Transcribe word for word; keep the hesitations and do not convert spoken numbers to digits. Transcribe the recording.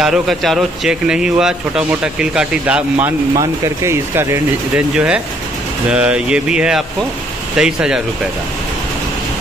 चारों का चारों चेक नहीं हुआ, छोटा मोटा किल काटी मान मान करके इसका रेंज रेंज जो है ये भी है आपको तेईस हज़ार रुपये का।